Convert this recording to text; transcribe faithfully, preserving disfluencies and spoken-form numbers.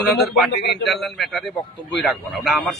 ওনাদের পার্টির ইন্টারনাল ম্যাটারে বক্তব্যই রাখবো না, ওটা আমার।